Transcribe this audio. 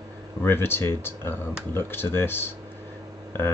Riveted look to this.